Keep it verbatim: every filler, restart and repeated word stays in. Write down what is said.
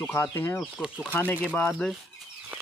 सुखाते हैं। उसको सुखाने के बाद।